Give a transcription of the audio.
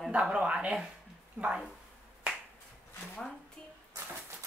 Da provare. Vai. Andiamo avanti.